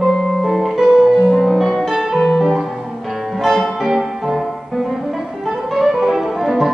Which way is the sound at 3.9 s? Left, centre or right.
Centre.